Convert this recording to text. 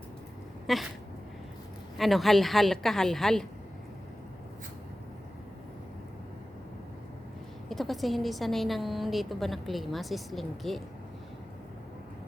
Ano, halhal ka, halhal. Ito kasi hindi sanay ng dito ba na klima, si Slinky.